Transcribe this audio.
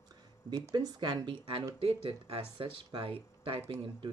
The pins can be annotated as such by typing into